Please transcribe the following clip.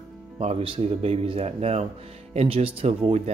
obviously the baby's at now, and just to avoid that.